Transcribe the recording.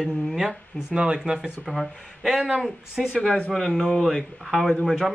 Yeah, it's not like nothing super hard. And since you guys want to know like how I do my job,